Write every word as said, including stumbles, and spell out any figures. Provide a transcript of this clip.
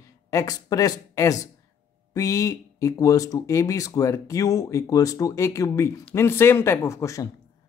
Expressed as P equals to A B square, Q equals to A cube B. Means same type of question.